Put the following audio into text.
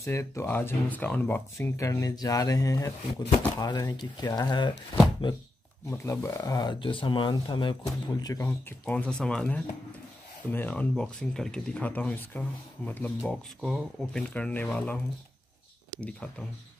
से। तो आज हम उसका अनबॉक्सिंग करने जा रहे हैं, तुमको दिखा रहे हैं कि क्या है। मैं मतलब जो सामान था मैं खुद भूल चुका हूँ कि कौन सा सामान है। तो मैं अनबॉक्सिंग करके दिखाता हूँ इसका, मतलब बॉक्स को ओपन करने वाला हूँ, दिखाता हूँ।